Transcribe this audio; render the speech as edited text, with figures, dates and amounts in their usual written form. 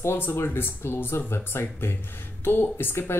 Responsible disclosure website पे। तो इसके पहले